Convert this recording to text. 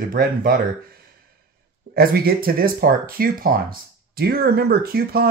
The bread and butter. As we get to this part, coupons. Do you remember coupons?